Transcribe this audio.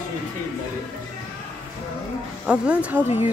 I've learned how to use